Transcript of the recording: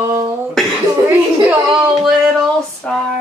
Twinkle, little star.